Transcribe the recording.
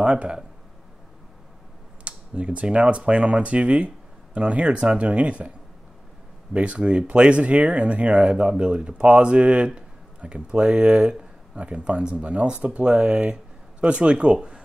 iPad. As you can see now it's playing on my TV, and on here it's not doing anything. Basically it plays it here, and then here I have the ability to pause it, I can play it, I can find something else to play. So it's really cool.